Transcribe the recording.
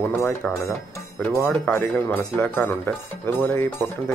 പൂർണ്ണമായി കാണുക. ഒരുപാട് കാര്യങ്ങൾ മനസ്സിലാക്കാനുണ്ട്. അതുപോലെ ഈ പൊട്ടൻ.